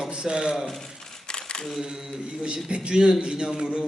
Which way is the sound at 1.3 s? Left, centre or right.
Left.